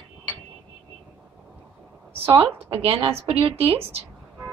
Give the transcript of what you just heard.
Salt, again as per your taste.